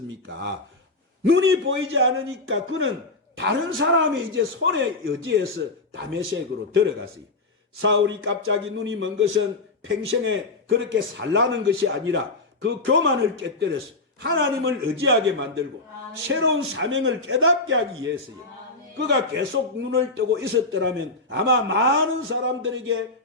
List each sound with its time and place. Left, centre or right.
1.2 s a man's voice: right
7.8 s a man's voice: right
18.9 s a man's voice: right